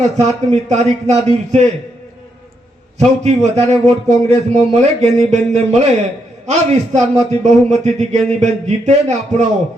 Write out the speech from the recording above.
7મી તારીખના દિવસે સૌથી વધારે વોટ કોંગ્રેસમાં મળે, ગેનીબેનને મળે. આ વિસ્તારમાંથી બહુમતીથી ગેનીબેન જીતે ને આપણો.